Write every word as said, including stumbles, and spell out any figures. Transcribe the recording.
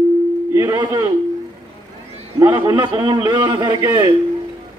ఈరోజు మనకున్న భూములు లేవనేసరికి.